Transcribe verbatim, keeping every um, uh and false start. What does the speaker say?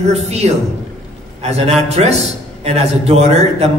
Her feel as an actress and as a daughter, the